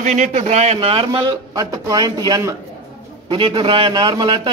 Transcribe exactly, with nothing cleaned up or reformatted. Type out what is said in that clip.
We need to draw a normal at point N. We need to draw a normal at.